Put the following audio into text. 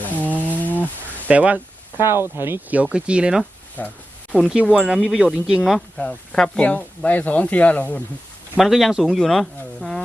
อ๋อแต่ว่าข้าวแถวนี้เขียวขจีเลยเนาะ ครับ ฝุ่นขี้วัวนะมีประโยชน์จริงๆเนาะ ครับ ครับผม เกี่ยวใบสองเทียเหรอคุณ มันก็ยังสูงอยู่เนาะ เออ อ๋อ